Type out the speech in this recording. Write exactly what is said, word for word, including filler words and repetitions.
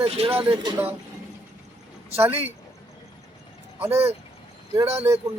తేడా లేకుండా, చలి అనే తేడా లేకుండా.